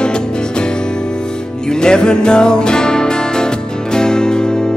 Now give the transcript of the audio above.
You never know.